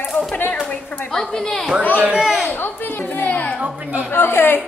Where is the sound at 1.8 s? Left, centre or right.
Left.